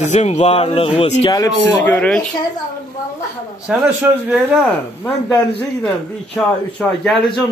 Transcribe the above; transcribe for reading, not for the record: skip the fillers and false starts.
Sizin varlığınız, gəlib sizi görək. Sənə söz verirəm, mən dənizə gedirəm, bir 2 ay, 3 ay gələcəm.